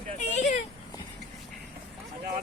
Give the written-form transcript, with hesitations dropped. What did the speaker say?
Hadi abi.